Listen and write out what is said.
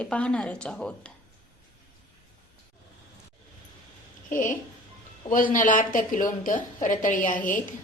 पाहणारच आहोत. हे वजनाला अर्धा किलो रताळी आहेत.